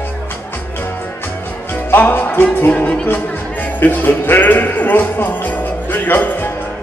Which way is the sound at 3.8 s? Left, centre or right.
Left.